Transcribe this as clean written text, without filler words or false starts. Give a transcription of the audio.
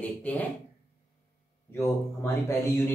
देखते हैं जो हमारी पहली यूनिट।